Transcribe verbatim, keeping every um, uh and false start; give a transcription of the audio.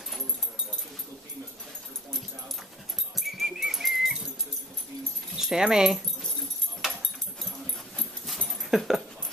Shammy.